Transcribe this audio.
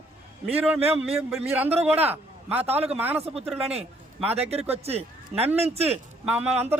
మీరందరూ కూడా మా తాలూకు మానసపుత్రులని మా దగ్గరికి వచ్చి నమ్మించి మా అందరూ.